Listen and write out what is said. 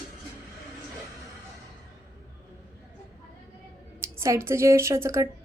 साईडचं जे एक्स्ट्राचं कट.